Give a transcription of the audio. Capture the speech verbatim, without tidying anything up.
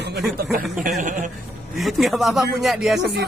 Nggak apa-apa, punya dia sendiri.